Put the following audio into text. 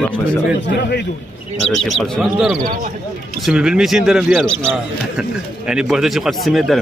ما شاء الله. هذا تيبقى ب 200 درهم ديالو. يعني بوحدو تيبقى ب 600 درهم.